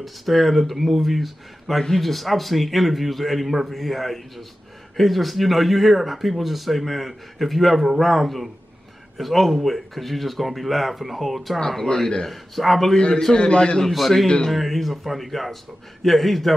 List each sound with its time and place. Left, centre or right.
0.0 s speech: centre
11.6 s speech: centre
12.3 s speech: centre
12.9 s a man's voice: left
13.9 s speech: centre
14.2 s speech: centre
14.5 s speech: centre